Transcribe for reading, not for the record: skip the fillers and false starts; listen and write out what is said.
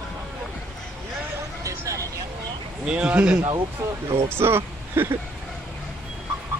Me, I hope so. I hope so.